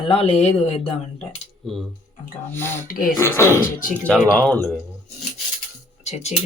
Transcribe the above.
అలా లేదు వేద్దామంటే. ఇంకా ఉన్న మట్టుకే వేసేసాను చర్చికి. చాలా లావు ఉంది. చర్చికి.